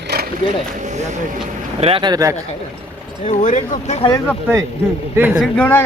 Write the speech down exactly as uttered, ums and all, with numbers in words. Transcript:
Rack आहे rack. वर एक झोपतंय, खाली एक झोपतंय, टेन्शन घेऊ नका.